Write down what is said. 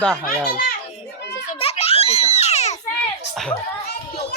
Ayan.